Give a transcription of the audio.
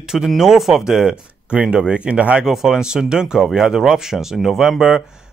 To the north of the Grindavik, in the Hagafell and Sundhnúka, we had eruptions in November.